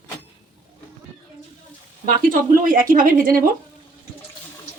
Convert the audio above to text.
বাকি চপগুলো ওই একইভাবে ভেজে নেব।